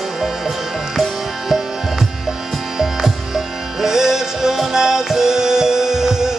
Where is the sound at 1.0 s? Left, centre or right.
Centre.